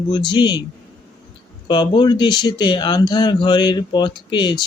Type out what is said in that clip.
বুঝি? কবর দেশেতে আন্ধার ঘরের পথ পেয়েছি।